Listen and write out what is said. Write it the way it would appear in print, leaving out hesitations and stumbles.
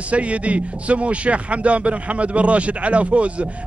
سيدي سمو الشيخ حمدان بن محمد بن راشد على فوز.